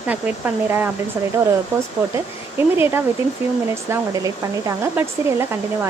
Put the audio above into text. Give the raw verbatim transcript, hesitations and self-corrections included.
நான் குவிட் பண்ணிடுறேன் அப்படின்னு சொல்லிட்டு ஒரு போஸ்ட் போட்டு இமீடியட்டாக within few minutes தான் அவங்க டெலீட் பண்ணிட்டாங்க. பட் சீரியலில் கண்டினியூ.